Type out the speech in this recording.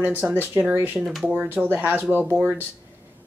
On this generation of boards, all the Haswell boards.